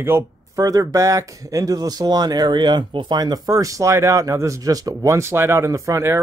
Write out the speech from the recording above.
We go further back into the salon area, we'll find the first slide out. Now this is just one slide out in the front area.